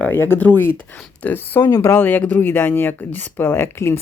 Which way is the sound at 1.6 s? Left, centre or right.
Left.